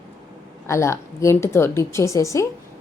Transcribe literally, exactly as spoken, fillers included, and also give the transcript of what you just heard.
అలా గెంటుతో డిప్ చేసేసి.